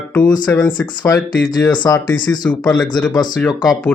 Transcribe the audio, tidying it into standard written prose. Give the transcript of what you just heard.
2765 TGSRTC super luxury bus యొక్క.